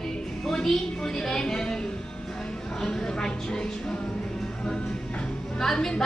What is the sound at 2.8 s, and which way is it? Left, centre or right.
Speech, centre.